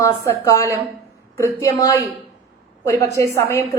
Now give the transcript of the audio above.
മാസക്കാലം കൃത്യമായി, ഒരുപക്ഷെ സമയം.